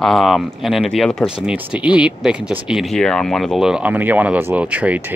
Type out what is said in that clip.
And then if the other person needs to eat, they can just eat here on one of the little, I'm gonna get one of those little tray tables.